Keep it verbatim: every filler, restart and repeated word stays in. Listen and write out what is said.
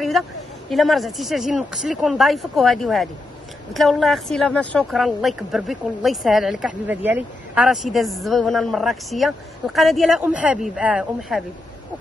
الا ما رجعتيش اجي نقش لك ونضايفك وهادي وهادي. قلت لها والله أختي لا ما شكرا، الله يكبر بك والله يسهل عليك حبيبه ديالي. رشيده الزويونه المراكشيه، القناة ديالها ام حبيب، آه ام حبيب.